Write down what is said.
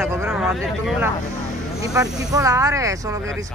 Però non ha detto nulla di particolare, solo che.